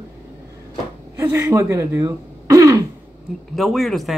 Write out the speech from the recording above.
Today we're gonna do the weirdest